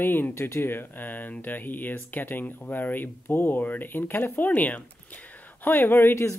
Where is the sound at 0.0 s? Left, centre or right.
Left.